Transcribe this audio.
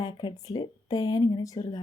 Black ഹെഡ്സിൽ തേൻ ഇങ്ങനെ ചെറുതായി.